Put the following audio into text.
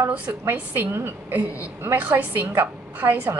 รู้สึกไม่ sync ไม่ค่อย sync กับไพ่สำหรับ